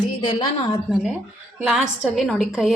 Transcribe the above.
ಇದೆಲ್ಲನೂ ಆದಮೇಲೆ ಲಾಸ್ಟಲ್ಲಿ ನೋಡಿ ಕೈ.